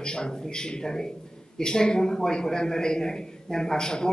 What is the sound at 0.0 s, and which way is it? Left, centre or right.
A man's voice, centre.